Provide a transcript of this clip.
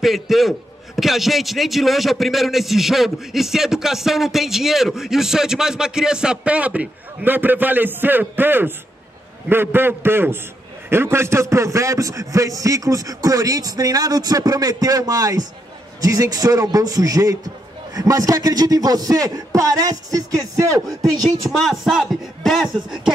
Perdeu. Porque a gente nem de longe é o primeiro nesse jogo. E se a educação não tem dinheiro e o sonho de mais uma criança pobre não prevaleceu, Deus, meu bom Deus. Eu não conheço teus provérbios, versículos, Coríntios, nem nada do que o Senhor prometeu mais. Dizem que o Senhor é um bom sujeito, mas que acredita em você, parece que se esqueceu. Tem gente má, sabe? Dessas que